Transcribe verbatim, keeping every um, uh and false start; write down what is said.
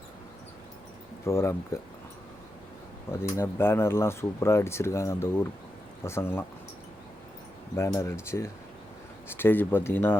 ப்ரோக்ராமுக்கு. பார்த்தீங்கன்னா பேனர்லாம் சூப்பராக அடிச்சிருக்காங்க. அந்த ஊர் பசங்கள்லாம் பேனர் அடித்து ஸ்டேஜ் பார்த்தீங்கன்னா.